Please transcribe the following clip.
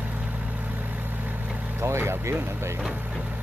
Có cái gào kiến là tiện.